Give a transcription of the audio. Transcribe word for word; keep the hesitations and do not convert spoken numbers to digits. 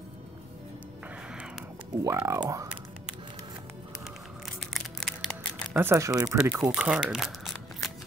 Wow. That's actually a pretty cool card.